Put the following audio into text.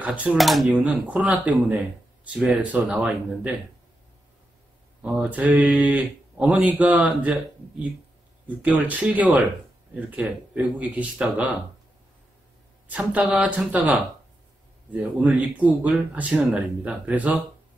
가출을 한 이유는 코로나 때문에 집에서 나와 있는데, 저희 어머니가 이제 6개월, 7개월 이렇게 외국에 계시다가 참다가 참다가 이제 오늘 입국을 하시는 날입니다. 그래서